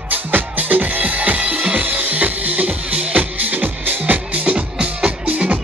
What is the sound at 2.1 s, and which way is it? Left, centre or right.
Music, right.